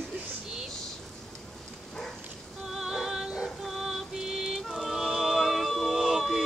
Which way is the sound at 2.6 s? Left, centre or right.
Centre.